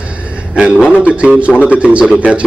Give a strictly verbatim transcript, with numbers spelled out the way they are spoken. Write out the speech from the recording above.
And one of the themes, one of the things that will catch